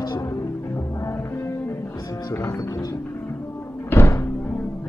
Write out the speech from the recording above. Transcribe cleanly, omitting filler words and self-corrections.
Kitchen. You see, so that's the kitchen.